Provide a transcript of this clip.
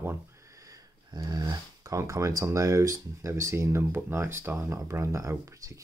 One. Can't comment on those, never seen them, but Nightstar, not a brand that I would particularly.